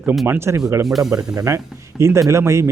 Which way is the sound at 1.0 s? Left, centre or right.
Right.